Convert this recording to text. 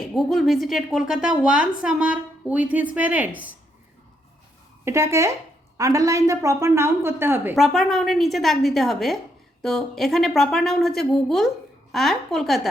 Gogol visited Kolkata one summer with his parents. এটাকে underline the proper noun করতে হবে। Proper নাউনের নিচে দাগ দিতে হবে। তো এখানে প্রপার নাউন হচ্ছে গুগল আর কলকাতা।